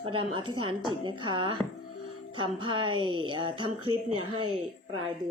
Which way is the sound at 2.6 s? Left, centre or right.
Right.